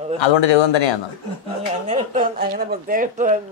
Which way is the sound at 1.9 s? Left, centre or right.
Centre.